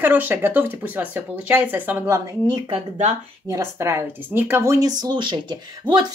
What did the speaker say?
Хорошие, готовьте, пусть у вас все получается. И самое главное, никогда не расстраивайтесь, никого не слушайте. Вот.